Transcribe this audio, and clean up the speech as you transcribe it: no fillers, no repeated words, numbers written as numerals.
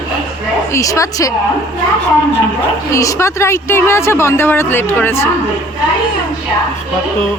ইস্পাত রাইট টাইমে আছে, বন্দে ভারত লেট করেছে। ইস্পাত তো।